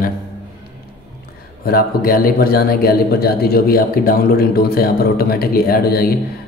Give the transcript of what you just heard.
और आपको गैलरी पर जाना है। गैलरी पर जाती जो भी आपकी डाउनलोड रिंगटोन है यहाँ पर ऑटोमेटिकली ऐड हो जाएगी।